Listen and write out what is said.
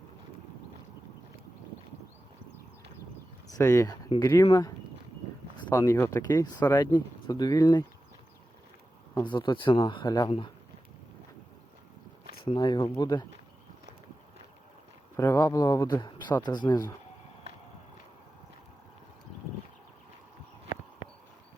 Це є Гріме. Стан його такий середній, задовільний. А зато ціна халявна. Ціна його буде приваблива, буде писати знизу.